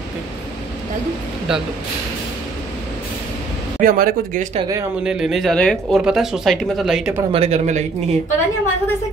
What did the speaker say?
डाल दूँ? डाल दो। अभी हमारे कुछ गेस्ट आ गए, हम उन्हें लेने जा रहे हैं। और पता है सोसाइटी में तो लाइट है पर हमारे घर में लाइट नहीं है। पता नहीं हमारे साथ ऐसा।